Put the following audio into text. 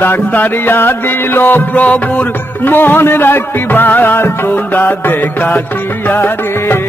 সারিয়া দিল প্রভুর মন রাখিবার তোমরা দেখাসিয়া রে।